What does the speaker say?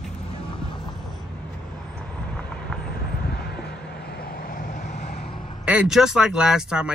And just like last time, I